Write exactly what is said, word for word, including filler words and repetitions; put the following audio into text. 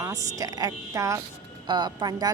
Last একটা পান্ডাল।